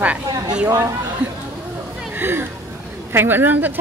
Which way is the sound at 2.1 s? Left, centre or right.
Right.